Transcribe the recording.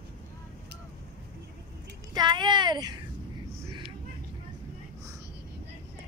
Tyre.